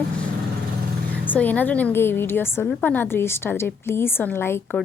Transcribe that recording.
So ಏನಾದರೂ ನಿಮಗೆ ಈ ವಿಡಿಯೋ ಸ್ವಲ್ಪನಾದರೂ ಇಷ್ಟ ಆದರೆ ಪ್ಲೀಸ್ ಒಂದು ಲೈಕ್ ಕೊಡಿ.